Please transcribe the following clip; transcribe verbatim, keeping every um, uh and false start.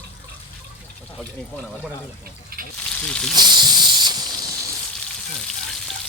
Okay, நீங்கள் போங்க, நான் வரேன்.